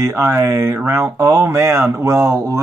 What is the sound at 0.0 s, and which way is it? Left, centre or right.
Speech, right.